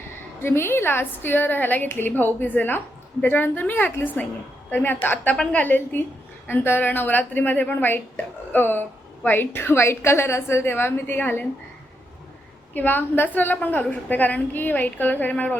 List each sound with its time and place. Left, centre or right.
0.4 s a woman's voice: left
12.7 s a woman's voice: left